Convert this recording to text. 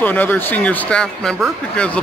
Another senior staff member, because the